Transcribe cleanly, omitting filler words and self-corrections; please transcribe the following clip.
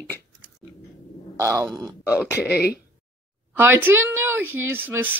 Okay. I didn't know he's Miss.